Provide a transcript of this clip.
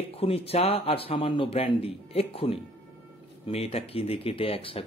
এক্ষুনি চা আর সামান্য ব্র্যান্ডি, এক্ষুনি। মেয়েটা কেঁদে কেটে একসা।